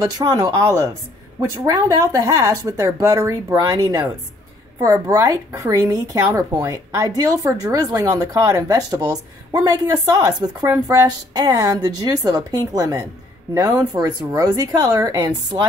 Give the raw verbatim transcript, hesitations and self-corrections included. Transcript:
Vetrano olives, which round out the hash with their buttery, briny notes. For a bright, creamy counterpoint, ideal for drizzling on the cod and vegetables, we're making a sauce with creme fraiche and the juice of a pink lemon, known for its rosy color and slight